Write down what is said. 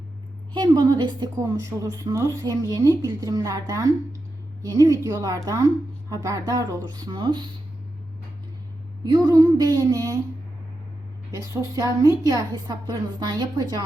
Hem bana destek olmuş olursunuz, hem yeni bildirimlerden, yeni videolardan haberdar olursunuz. Yorum, beğeni ve sosyal medya hesaplarınızdan yapacağım.